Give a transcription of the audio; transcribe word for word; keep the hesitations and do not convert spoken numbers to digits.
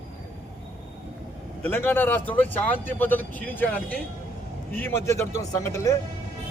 తెలంగాణ రాష్ట్రంలో శాంతి భద్రతలు క్షీణించడానికి ఈ మధ్య జరుగుతున్న సంఘటనలే.